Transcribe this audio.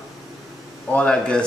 All that good.